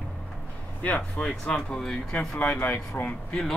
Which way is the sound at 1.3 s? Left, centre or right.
Centre.